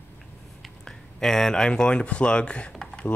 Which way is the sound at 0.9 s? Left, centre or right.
Centre.